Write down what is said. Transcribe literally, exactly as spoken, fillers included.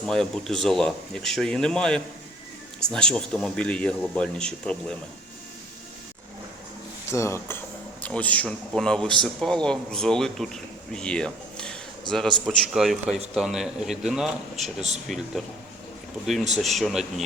Має бути зола. Якщо її немає, значить, в автомобілі є глобальніші проблеми. Так, ось що вона висипало, золи тут є. Зараз почекаю, хай втане рідина через фільтр. І подивимося, що на дні.